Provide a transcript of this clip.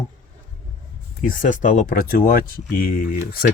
І все стало працювати, і все.